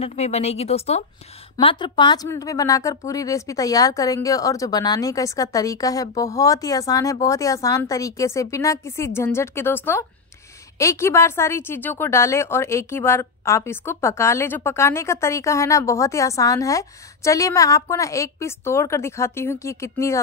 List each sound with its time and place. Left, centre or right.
0.0 s a woman's voice: left